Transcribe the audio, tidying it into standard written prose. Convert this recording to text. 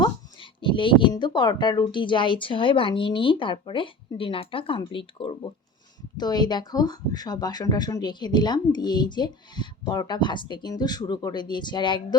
নিলেই কিন্তু পরোটা রুটি যা ইচ্ছে হয় বানিয়ে নিয়েই তারপরে ডিনারটা কমপ্লিট করব। তো এই দেখো সব বাসন টাসন রেখে দিলাম, দিয়ে এই যে পরোটা ভাজতে কিন্তু শুরু করে দিয়েছি। আর একদম।